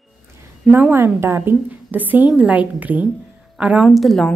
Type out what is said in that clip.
Now I am dabbing the same light green around the long